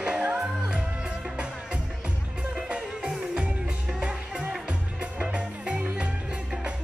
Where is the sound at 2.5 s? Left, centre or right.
Centre.